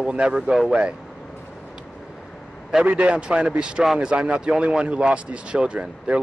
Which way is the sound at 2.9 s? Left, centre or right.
Right.